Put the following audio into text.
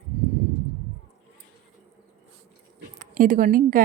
ఇదిగోండి ఇంకా.